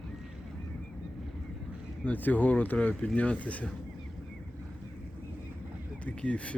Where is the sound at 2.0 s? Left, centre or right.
Left.